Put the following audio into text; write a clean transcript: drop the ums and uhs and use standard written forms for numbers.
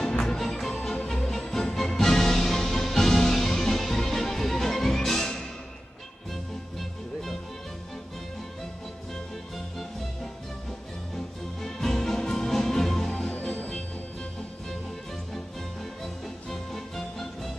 (no speech)